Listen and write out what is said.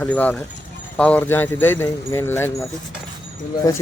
ખાલી વાર હે. પાવર જ્યાંથી દઈ દઈ મેઇન લાઈનમાંથી પછી.